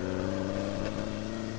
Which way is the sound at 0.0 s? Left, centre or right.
Left.